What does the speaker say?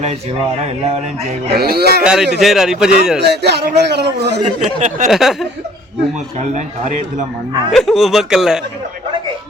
சிவாரம் எல்லா வேலையும் செய்யக்கூடாது. கரெக்ட், செய்றாரு, இப்ப செய்றாரு. அரை மணி நேரம் கடலை போடுவாரு. பூம கல்லன் காரியத்துல மண்ணா. உபக்கல்ல.